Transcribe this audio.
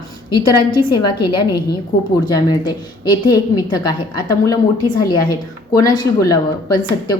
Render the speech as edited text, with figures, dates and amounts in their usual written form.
इतरांची सेवा केल्यानेही खूप ऊर्जा मिळते. येथे एक मिथक आहे, आता मुलं मोठी झाली आहेत, कोणाशी बोलावं? पण सत्य.